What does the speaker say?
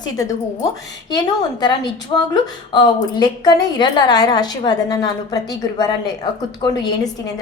ಹೂವು ಏನೋ ಒಂಥರ ನಿಜವಾಗ್ಲೂ ಲೆಕ್ಕನೇ ಇರಲ್ಲ. ರಾಯರ ಆಶೀರ್ವಾದನ ನಾನು ಪ್ರತಿ ಗುರುವಾರ ಕುತ್ಕೊಂಡು ಎಣಿಸ್ತೀನಿ ಅಂದರೆ.